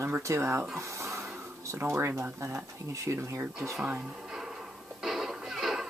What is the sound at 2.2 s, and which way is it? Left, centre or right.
Speech, right.